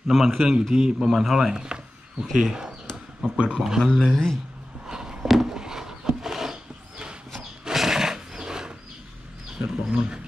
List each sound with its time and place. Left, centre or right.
0.1 s a man's voice: centre
0.8 s a man's voice: centre
1.6 s a sound: right
2.3 s a man's voice: centre
3.2 s speech: right
3.9 s a man's voice: centre
4.8 s a sound: centre
7.6 s a sound: centre
9.6 s speech: right